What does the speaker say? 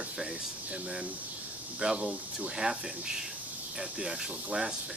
Face and then beveled to half inch at the actual glass face.